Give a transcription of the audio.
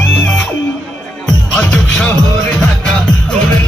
আজব শহর ঢাকা।